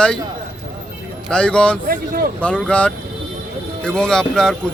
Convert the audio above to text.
রায়গঞ্জ, বালুরঘাট এবং আপনার।